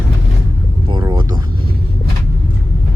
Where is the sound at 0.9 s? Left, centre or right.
Centre.